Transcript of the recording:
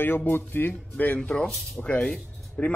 Io butti dentro, ok?